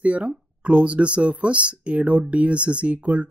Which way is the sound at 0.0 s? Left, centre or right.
Right.